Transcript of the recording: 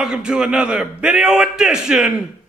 Welcome to another video edition.